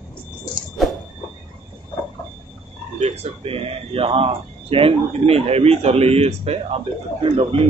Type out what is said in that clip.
देख सकते हैं यहाँ चेन कितनी हैवी चल रही है इस पर, आप देख सकते हैं डबलिंग।